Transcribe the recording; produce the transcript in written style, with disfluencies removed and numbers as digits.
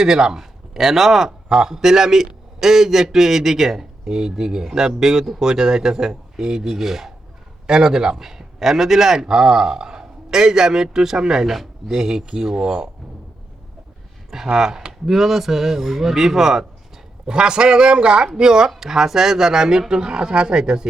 দিলাম। এন। হ্যাঁ। তাহলে আমি এই যে একটু এইদিকে। এইদিকে। না, বেগত কইটা যাইতেছে। এইদিকে এনো দিলাম। এন দিলেন? হ্যাঁ। এই যে আমি একটু সামনে আইলাম। দেখি কি ও। হ্যাঁ। বিপদ আছে ওইবার। বিপদ। ফাঁসাই যাম গা বিহত। হাসায় জান, আমি একটু হাসাইতেছি।